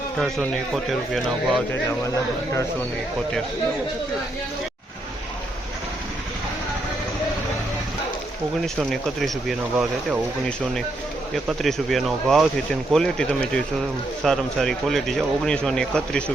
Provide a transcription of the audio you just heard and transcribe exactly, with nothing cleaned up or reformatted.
અઢારસો ને એકોતેર રૂપિયાનો ભાવ છે આ માલના, અઢારસો ને એકોતેર. ઓગણીસો ને એકત્રીસ રૂપિયાનો ભાવ છે. ઓગણીસો ને એકત્રીસ રૂપિયાનો ભાવ છે. તેની ક્વોલિટી તમે જોઈ શકો, સારામાં સારી ક્વોલિટી છે. ઓગણીસો ને એકત્રીસ.